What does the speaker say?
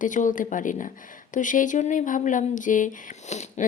চলতে পারি না। তো সেই জন্যই ভাবলাম যে।